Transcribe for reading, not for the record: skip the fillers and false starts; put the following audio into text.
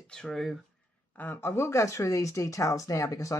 Through. I will go through these details now because I